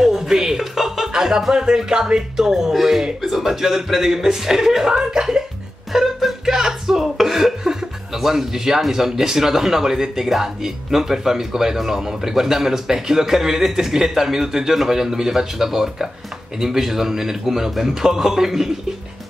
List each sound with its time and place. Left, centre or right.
0.0 s music: centre
1.5 s speech: centre